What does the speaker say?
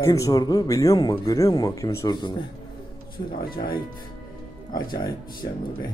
Kim sordu? Biliyor musun? Görüyor musun kimin sorduğunu? Şöyle acayip, acayip bir şey Nuri.